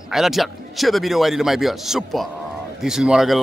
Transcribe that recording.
Aila tiak. Share the video widely, my viewers. Super. This is Moragel.